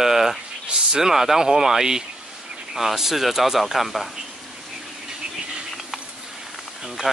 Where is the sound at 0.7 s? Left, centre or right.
Centre.